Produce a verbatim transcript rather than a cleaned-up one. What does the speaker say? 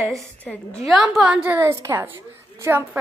Is to jump onto this couch. Jump.